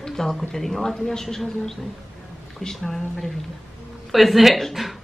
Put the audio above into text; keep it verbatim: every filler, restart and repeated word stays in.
Ela, coitadinha, lá tinha as suas razões, não é? Porque isto não é uma maravilha. Pois é.